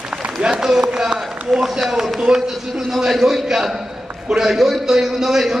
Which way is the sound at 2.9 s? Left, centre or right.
Centre.